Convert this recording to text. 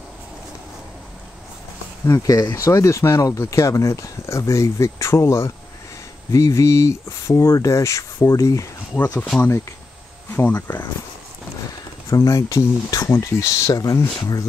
Okay, so I dismantled the cabinet of a Victrola VV4-40 orthophonic phonograph from 1927, or